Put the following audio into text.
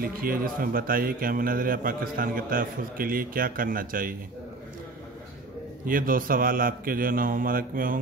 लिखिए जिसमें बताइए कि हमें नज़रिया पाकिस्तान के तहफ़्फ़ुज़ के लिए क्या करना चाहिए। ये दो सवाल आपके जो है ना होमवर्क में होंगे।